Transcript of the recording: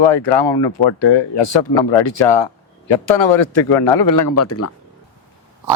கிராமம்னு போட்டு SF number அடித்தா எத்தனை வருஷத்துக்கு வேணாலும் வில்லங்கம் பார்த்துக்கலாம்.